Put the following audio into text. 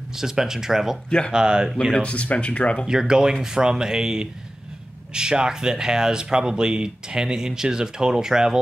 Suspension travel. Yeah. Limited suspension travel. You're going from a shock that has probably 10 inches of total travel.